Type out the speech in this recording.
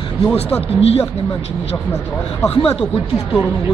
Його статки ніяк не менше, ніж Ахметова. Ахметов хоч ту сторону,